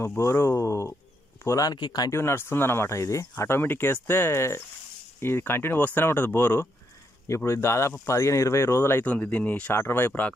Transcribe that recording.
Bore పొలానికి continue నడుస్తుంది అన్నమాట. ఇది ఆటోమేటిక్ వేస్తే ఇది కంటిన్యూ వస్తూనే ఉంటుంది బోరు. ఇప్పుడు దాదాపు 15-20 రోజులు అవుతుంది దీన్ని షాటర్ వైపు రాక.